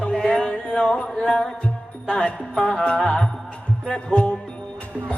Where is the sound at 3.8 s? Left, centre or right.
Left.